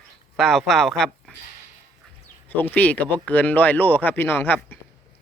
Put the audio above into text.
ฟ้าวฟ้าวครับ ส่งฟรีกับว่าเกิน100 โลครับพี่น้องครับ